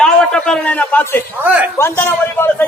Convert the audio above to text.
யாவட்ட பேரனை பார்த்து வந்தன வழிபாடு.